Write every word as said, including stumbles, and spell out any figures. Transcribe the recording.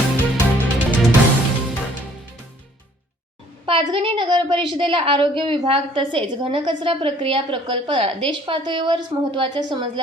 पाचगणी नगर परिषदेला आरोग्य विभाग तसेच घनकचरा प्रक्रिया प्रकल्प देशपातळीवर महत्त्वाचा समजला.